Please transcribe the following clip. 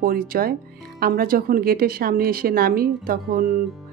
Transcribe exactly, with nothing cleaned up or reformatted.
পরিচয়। আমরা যখন গেটের সামনে এসে নামি তখন।